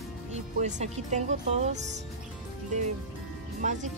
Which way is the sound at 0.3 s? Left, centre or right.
Right.